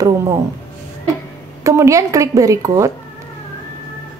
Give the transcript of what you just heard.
promo. Kemudian klik berikut.